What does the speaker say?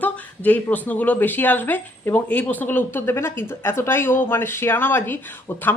যে এই প্রশ্নগুলো বেশি আসবে এবং এই প্রশ্নগুলো উত্তর দেবে না, কিন্তু এতটাই ও মানে শেয়ানাবাজি, ও।